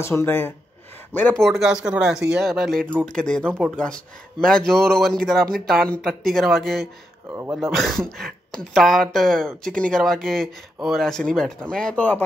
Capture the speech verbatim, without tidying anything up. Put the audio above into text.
सुन रहे हैं। मेरे पॉडकास्ट का थोड़ा ऐसे ही है, मैं लेट लूट के देता हूँ पॉडकास्ट। मैं जो रोगन की तरह अपनी टाट टट्टी करवा के, मतलब टाट चिकनी करवा के और ऐसे नहीं बैठता। मैं तो अपना।